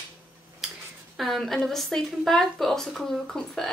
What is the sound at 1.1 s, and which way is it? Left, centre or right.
A woman's voice, centre.